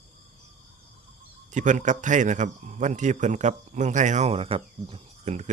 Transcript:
ที่เพิ่นกลับไทยนะครับ วันที่เพิ่นกลับเมืองไทยเฮานะครับขึ้นเค